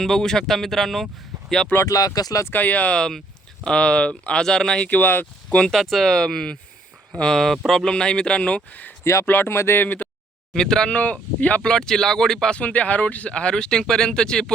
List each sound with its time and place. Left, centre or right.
0.0 s speech: centre
1.9 s speech: left
2.5 s speech: left
4.9 s speech: left
5.5 s speech: centre
9.2 s speech: left
10.5 s speech: centre
10.9 s speech: left
11.6 s speech: centre
12.5 s speech: left